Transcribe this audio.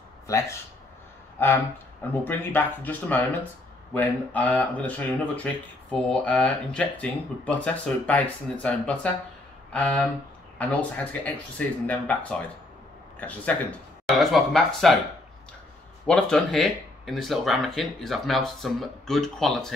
flesh. And we'll bring you back in just a moment when I'm going to show you another trick for injecting with butter, so it bastes in its own butter, and also how to get extra seasoning down the backside. Catch you in a second. Hello guys, welcome back. So, what I've done here in this little ramekin is I've melted some good quality